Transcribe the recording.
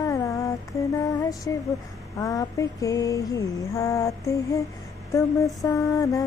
रखना है शिव आपके ही हाथ है, तुम सा न।